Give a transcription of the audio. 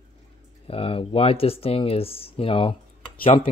Why this thing is, you know, jumping.